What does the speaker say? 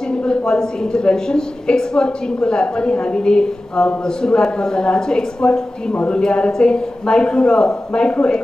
Sustainable policy intervention expert टिमको लागि पनि हामीले सुरुवात गर्न लागेको छौँ। एक्सपर्ट टिमहरू ल्याएर चाहिँ माइक्रो र माइक्रो।